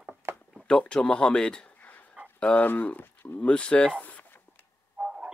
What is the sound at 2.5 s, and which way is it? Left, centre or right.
Speech, left.